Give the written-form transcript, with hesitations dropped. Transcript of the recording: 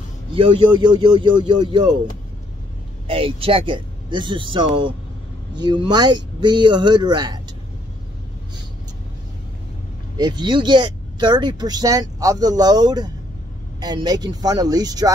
Yo, yo, yo, yo, yo, yo, yo. Hey, check it. This is so you might be a Hoodrat. If you get 30% of the load and making fun of lease drivers,